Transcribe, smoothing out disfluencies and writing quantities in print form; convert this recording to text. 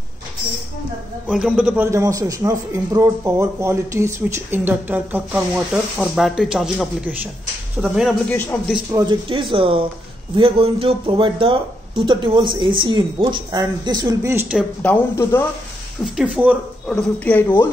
Welcome to the project demonstration of improved power quality switch inductor converter for battery charging application. So the main application of this project is we are going to provide the 230 volts AC inputs, and this will be stepped down to the 54 to 58 volts.